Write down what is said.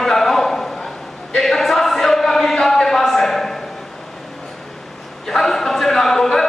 चाहता हूं। एक अच्छा सेब का बीज आपके पास है, ये हर उस बच्चे में लागू होगा।